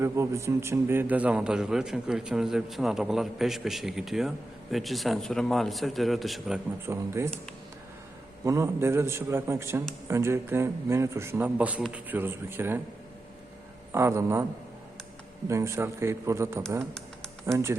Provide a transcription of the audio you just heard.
Bu bizim için bir dezavantaj oluyor. Çünkü ülkemizde bütün arabalar peş peşe gidiyor ve G sensörü maalesef devre dışı bırakmak zorundayız. Bunu devre dışı bırakmak için öncelikle menü tuşuna basılı tutuyoruz bir kere. Ardından döngüsel kayıt burada tabi. Öncelikle